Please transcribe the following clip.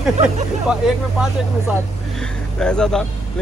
एक में 5 एक में 7, ऐसा था।